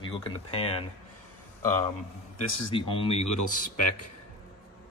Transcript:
If you look in the pan, this is the only little speck.